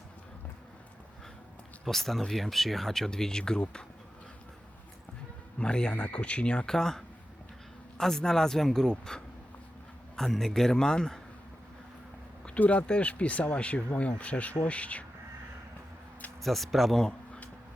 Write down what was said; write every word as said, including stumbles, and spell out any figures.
Postanowiłem przyjechać odwiedzić grób Mariana Kociniaka, a znalazłem grób Anny German, która też wpisała się w moją przeszłość za sprawą.